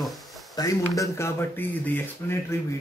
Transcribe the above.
Time ఉండదు కాబట్టి ఇది ఎక్స్ప్లెనేటరీ.